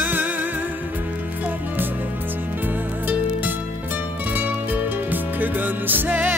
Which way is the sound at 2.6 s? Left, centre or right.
Right.